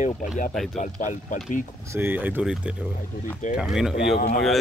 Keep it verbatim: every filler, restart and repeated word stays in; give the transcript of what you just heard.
Para allá, para el, para el pico. Sí, hay turisteo. Hay turisteo. Camino, y yo, como yo le